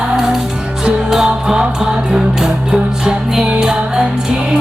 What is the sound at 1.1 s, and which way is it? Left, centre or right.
Music, centre.